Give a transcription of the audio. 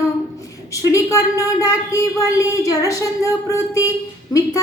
শুনি কর্ণ ডাকি বলে জরাসন্ধ প্রতি, মিথ্যা।